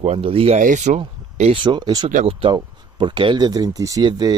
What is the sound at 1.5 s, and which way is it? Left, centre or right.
Speech, right.